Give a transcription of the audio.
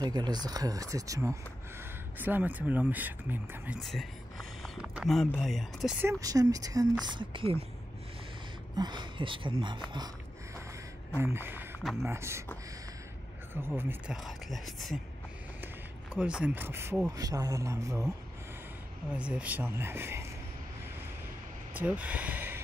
רגע לא זוכרת את שמו. אז למה אתם לא משקמים גם את זה? מה הבעיה? תשימו שם מתקן משחקים. יש כאן מעבר. אין, ממש קרוב מתחת לעצים. כל זה הם חפרו, אפשר היה לעבור, אבל זה אפשר להבין. טוב.